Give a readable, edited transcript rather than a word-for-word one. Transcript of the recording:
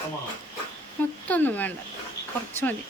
മൊത്തമൊന്നും വേണ്ട, കുറച്ച് മതി.